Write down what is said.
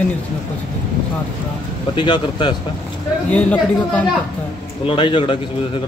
नहीं उसमें कुछ भी सांस। पति क्या करता है इसका? ये लकड़ी का काम करता है। तो लड़ाई झगड़ा किस वजह से?